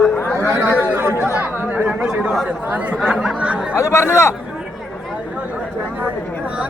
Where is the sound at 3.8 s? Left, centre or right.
Left.